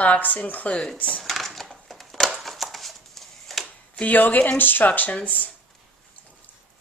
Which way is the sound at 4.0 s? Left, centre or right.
Left.